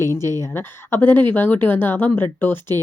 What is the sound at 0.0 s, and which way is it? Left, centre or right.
Speech, left.